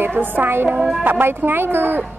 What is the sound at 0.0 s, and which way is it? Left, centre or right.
Speech, right.